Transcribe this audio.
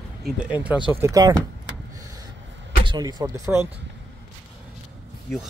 In the entrance of the car, it's only for the front. You